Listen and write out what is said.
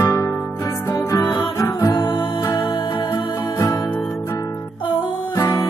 He spoke not a word. Oh,